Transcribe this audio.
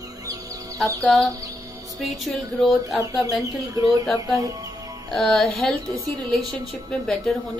आपका spiritual growth, आपका mental growth, आपका हेल्थ इसी रिलेशनशिप में बेटर होने।